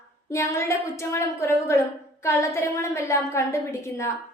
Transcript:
ഞങ്ങളുടെ കുറ്റങ്ങളും കുറവുകളും കള്ളത്തരങ്ങളുമെല്ലാം കണ്ടുപിടിക്കുന്ന.